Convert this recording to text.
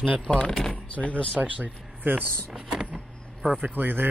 Netpot. So this actually fits perfectly there.